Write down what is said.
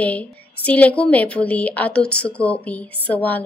ꓢꓲ ꓡꓯ ꓘꓳ ꓟꓯꓼ ꓐꓴ ꓡꓰ ꓮꓸ ꓔꓳ ꓞꓲ ꓗꓳ ꓐꓰ ꓢꓲ ꓪꓽ ꓡꓳ꓿